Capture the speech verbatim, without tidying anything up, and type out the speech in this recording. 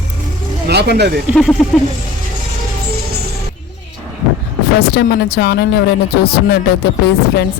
నాకండి అది. First time మన ఛానల్ని ఎవరైనా చూస్తున్నట్టయితే ప్లీజ్ ఫ్రెండ్స్.